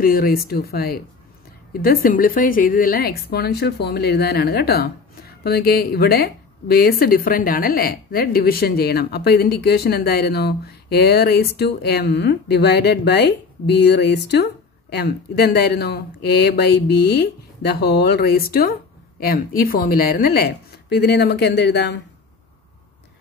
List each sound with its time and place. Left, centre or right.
0.0 s a woman's voice: left